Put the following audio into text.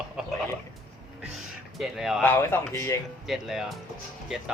เจ็ดเลยเหรอ เบาไว้สองทีเอง เจ็ดเลยเหรอเจ็ด